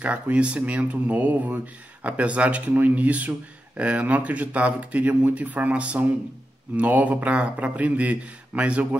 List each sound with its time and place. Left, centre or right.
0.0 s speech: centre